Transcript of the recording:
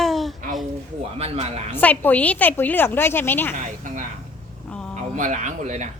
เอาหัวมันมาล้าง ใส่ปุ๋ยเหลืองด้วยใช่ไหมเนี่ย ใช่ข้างล่าง อ๋อ เอามาล้างหมดเลยนะ